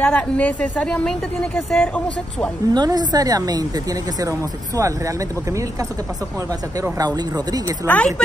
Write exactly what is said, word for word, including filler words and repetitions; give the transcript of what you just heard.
Necesariamente tiene que ser homosexual. No necesariamente tiene que ser homosexual, realmente, porque mire el caso que pasó con el bachatero Raulín Rodríguez. Lo han Ay,